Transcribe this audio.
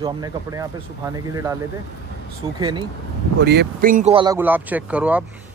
जो हमने कपड़े यहाँ पे सुखाने के लिए डाले थे सूखे नहीं। और ये पिंक वाला गुलाब चेक करो आप।